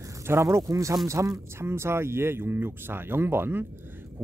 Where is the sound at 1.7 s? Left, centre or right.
Right.